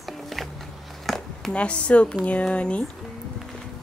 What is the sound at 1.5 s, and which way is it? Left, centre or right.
A woman's voice, centre.